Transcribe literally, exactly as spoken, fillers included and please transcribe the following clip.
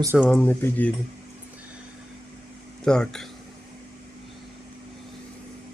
Вам не підійде. Так.